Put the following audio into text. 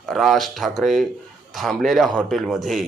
राज ठाकरे थांबलेल्या हॉटेलमध्ये.